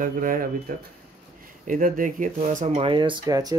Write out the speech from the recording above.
लग रहा है अभी तक। इधर देखिए थोड़ा सा माइनर स्क्रैचेस।